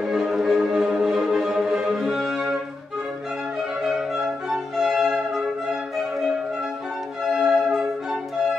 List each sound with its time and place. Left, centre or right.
0.0 s music: centre
3.8 s music: centre
7.3 s music: centre